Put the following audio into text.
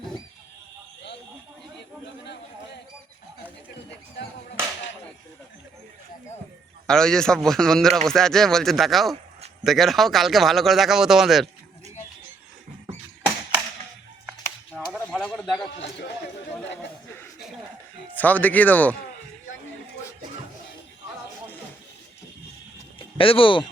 আর ওই যে সব বন্ধুরা বসে আছে, বলছে দেখাও, দেখে নাও, কালকে ভালো করে দেখাবো তোমাদের। সব দেখিয়ে দেবো। এ দেবো।